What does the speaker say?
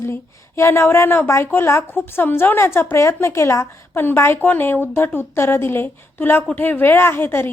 या नवऱ्यानं बायकोला खूप समजवण्याचा प्रयत्न केला, पण बायकोने उद्धट उत्तरं दिले, तुला कुठे वेळ आहे तरी?